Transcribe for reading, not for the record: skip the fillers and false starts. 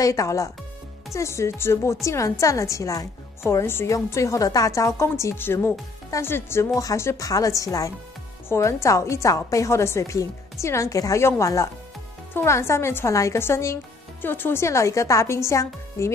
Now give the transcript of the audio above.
累倒了。这时直木竟然站了起来，火人使用最后的大招攻击直木，但是直木还是爬了起来。火人找一找背后的水瓶，竟然给他用完了。突然上面传来一个声音，就出现了一个大冰箱，里面。